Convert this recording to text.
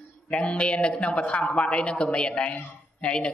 នឹងមាននៅក្នុងបឋមបទអីហ្នឹងក៏មានដែរហើយនៅ។